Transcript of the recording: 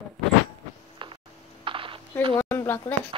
There's one block left.